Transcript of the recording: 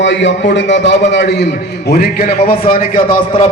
അമ്പൊടുങ്ങാത്ത ആവനാഴിയിൽ ഒരിക്കലും അവസാനിക്കാത്ത അസ്ത്ര.